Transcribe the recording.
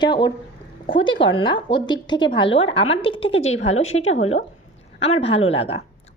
ওর ক্ষতিকর না, ওর দিক থেকে ভালো। আর আমার দিক থেকে যেই ভালো সেটা হলো আমার ভালো লাগা।